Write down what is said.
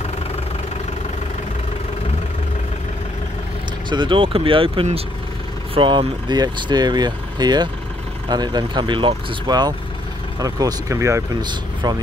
So the door can be opened from the exterior here, and it then can be locked as well. And of course it can be opened from the